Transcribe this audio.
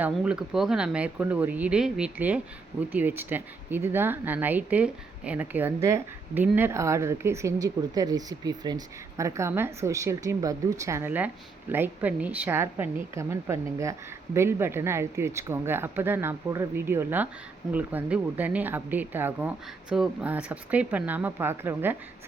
அவங்களுக்கு போக நான் மேற்கொண்டு ஒரு ஈடு வீட்டிலையே ஊற்றி வச்சிட்டேன். இதுதான் நான் நைட்டு எனக்கு வந்த டின்னர் ஆர்டருக்கு செஞ்சு கொடுத்த ரெசிபி ஃப்ரெண்ட்ஸ். மறக்காமல் சோஷியல் டீம் பத்து சேனலை லைக் பண்ணி, ஷேர் பண்ணி, கமெண்ட் பண்ணுங்கள். பெல் பட்டனை அழுத்தி வச்சுக்கோங்க. அப்போ தான் நான் போடுற வீடியோலாம் உங்களுக்கு வந்து உடனே அப்டேட் ஆகும். ஸோ சப்ஸ்கிரைப் பண்ணாமல் பார்க்குறவங்க.